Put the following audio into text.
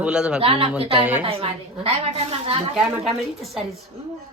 मुलाचा भाग म्हणताय. टायमा टायमाला. टायमा टायमा इथं सारीच.